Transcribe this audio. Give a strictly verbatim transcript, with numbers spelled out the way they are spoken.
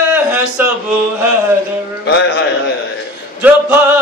हैं सब हैदर, हाय हाय हाय। जो।